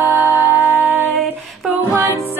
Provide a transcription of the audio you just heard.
For once.